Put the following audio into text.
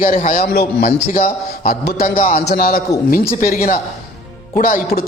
గారి హయాంలో మంచిగా అద్భుతంగా అంచనాలకు మించి పెరిగిన కూడా ఇప్పుడు.